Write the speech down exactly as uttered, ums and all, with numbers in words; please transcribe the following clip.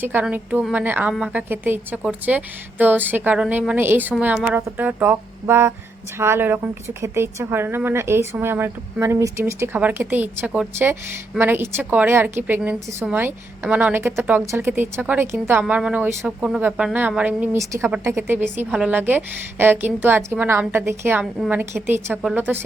কারণ একটু মানে আম মাখা খেতে ইচ্ছা করছে। তো সে কারণে মানে এই সময় আমার অতটা টক বা ঝাল ওরকম কিছু খেতে ইচ্ছা করে না, মানে এই সময় আমার একটু মানে মিষ্টি মিষ্টি খাবার খেতে ইচ্ছা করছে, মানে ইচ্ছা করে আর কি প্রেগনেন্সির সময়। মানে অনেকের তো টক ঝাল খেতে ইচ্ছা করে, কিন্তু আমার মানে ওই সব কোনো ব্যাপার নয়, আমার এমনি মিষ্টি খাবারটা খেতে বেশি ভালো লাগে। কিন্তু আজকে মানে আমটা দেখে আম মানে খেতে ইচ্ছা করলো, তো।